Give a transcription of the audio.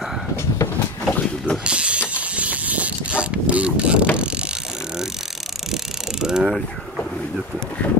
Look at this. Ooh, back, back. Let me get the.